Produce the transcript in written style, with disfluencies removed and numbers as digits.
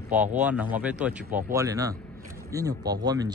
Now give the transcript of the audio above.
Pom huab no mas peb tuaj tsis pom huab li na. Ib nyuag pom huab me ntsis.